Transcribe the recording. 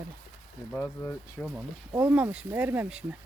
Bazı şey olmamış. Olmamış mı? Ermemiş mi?